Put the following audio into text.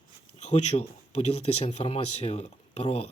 Хочу поділитися інформацією про